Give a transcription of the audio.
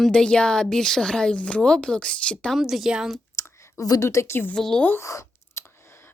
Де я більше граю в Roblox, чи там, де я веду такий влог.